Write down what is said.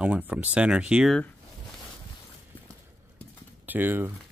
I went from center here to